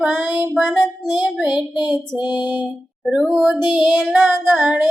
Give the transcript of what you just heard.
ભાઈ ભરતને ભેટે છે, રુદિયે લગાડે.